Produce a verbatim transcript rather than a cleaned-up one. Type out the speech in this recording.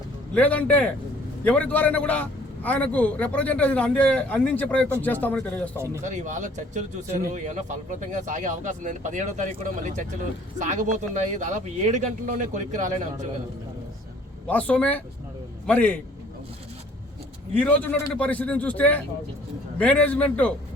లేదంటే ఎవరి ద్వారా కూడా ఆయనకు రిప్రజెంటేషన్ అందే అందించే ప్రయత్నం చేస్తామని తెలియజేస్తా ఉన్నాం. సార్, ఇవాళ చర్చలు చూశారు, ఏమైనా ఫలప్రదంగా సాగే అవకాశం ఉందండి? పదిహేడో తారీఖు కూడా మళ్ళీ చర్చలు సాగబోతున్నాయి. దాదాపు ఏడు గంటల్లోనే కొలిక్కి రాలేని అంశం కదా. వాస్తవమే. మరి ఈ రోజు ఉన్నటువంటి పరిస్థితిని చూస్తే మేనేజ్మెంట్.